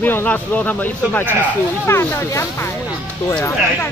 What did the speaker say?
没有，那时候他们一只卖75，一只50。 200。对啊。